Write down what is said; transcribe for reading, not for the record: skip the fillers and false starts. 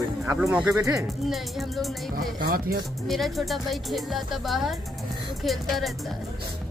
आप लोग मौके पे थे? नहीं, हम लोग नहीं थे। कहाँ थी आप? मेरा छोटा भाई खेल रहा था बाहर, वो खेलता रहता है।